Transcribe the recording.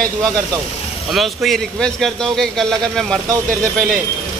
दुआ करता हूँ और मैं उसको ये रिक्वेस्ट करता हूँ कि कल अगर मैं मरता हूँ तेरे से पहले।